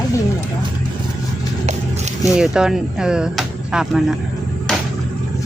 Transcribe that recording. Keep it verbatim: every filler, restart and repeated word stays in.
ดินเหรอวะ มีอยู่ต้น เออสับมันอะ